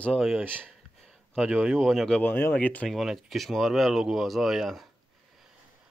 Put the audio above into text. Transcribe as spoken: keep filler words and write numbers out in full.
Az alja is nagyon jó anyaga van. Ja, meg itt még van egy kis Marvel logó az alján.